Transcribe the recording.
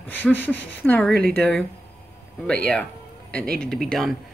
I really do. But yeah, it needed to be done.